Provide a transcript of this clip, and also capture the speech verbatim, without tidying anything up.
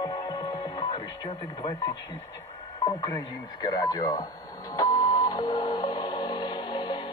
Хрещатик двадцять шість. Українське радіо.